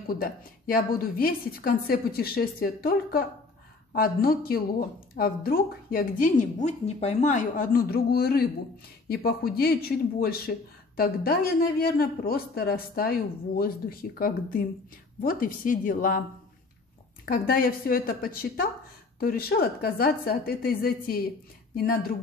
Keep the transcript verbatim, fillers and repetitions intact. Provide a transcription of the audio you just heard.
Некуда. Я буду весить в конце путешествия только одно кило. А вдруг я где-нибудь не поймаю одну другую рыбу и похудею чуть больше? Тогда я, наверное, просто растаю в воздухе, как дым. Вот и все дела. Когда я все это подсчитал, то решил отказаться от этой затеи и на другой.